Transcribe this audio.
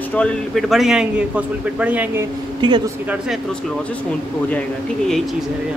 Cholesterol lipid बढ़ जाएंगे, phospholipid बढ़ जाएंगे, ठीक है, तो उसके कारण से एथेरोस्क्लेरोसिस हो जाएगा, ठीक है, यही चीज़ है।